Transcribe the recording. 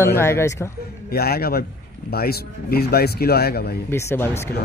आएगा इसका? ये आएगा भाई 20-22 किलो आएगा भाई। 20 से 22 किलो।